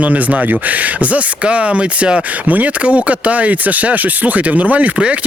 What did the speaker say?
Не знаю, заскамиться, монетка укатається, ще щось. Слухайте, в нормальних проєктах.